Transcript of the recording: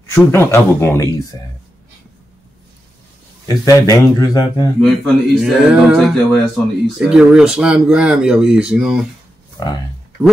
Truth, don't ever go on the east side. It's that dangerous out there. You ain't from the east side, don't take your ass on the east side. It get real slimy grimy over east, you know. Right.